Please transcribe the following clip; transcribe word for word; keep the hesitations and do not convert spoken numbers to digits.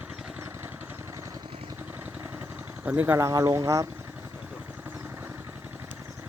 ตอนนี้กำลังเอาลงครับ